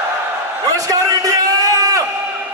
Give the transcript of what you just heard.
नमस्कार इंडिया।